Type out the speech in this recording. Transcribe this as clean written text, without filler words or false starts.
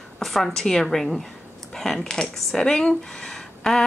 A frontier ring pancake setting.